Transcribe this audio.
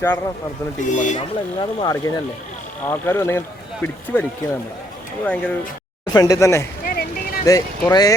ഭിക്ഷാടനം നടത്തുന്ന ടീമാണ്. നമ്മളെങ്ങാനും മാറിക്കഴിഞ്ഞല്ലേ ആൾക്കാർ വന്നെങ്കിൽ പിടിച്ച് വലിക്കുക നമ്മളെ. അത് ഭയങ്കര ഫ്രണ്ടിൽ തന്നെ ഇതേ കുറേ.